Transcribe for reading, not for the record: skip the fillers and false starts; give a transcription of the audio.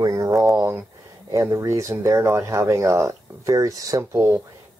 Wrong and the reason they're not having a very simple,